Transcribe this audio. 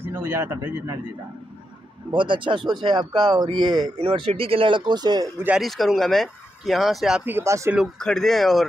इसी में गुजारा करते हैं जितना भी देता है। बहुत अच्छा सोच है आपका। और ये यूनिवर्सिटी के लड़कों से गुजारिश करूंगा मैं कि यहाँ से आप ही के पास से लोग खरीदें और।